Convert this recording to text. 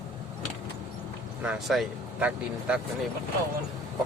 น่าใส่ตักดินตักอันนี้ มันเข้ามัน บ่